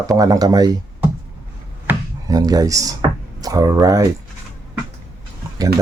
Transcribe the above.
Patungan ng kamay. Yan guys. Alright. Ganda.